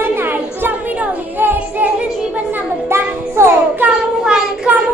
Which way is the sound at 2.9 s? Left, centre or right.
Right.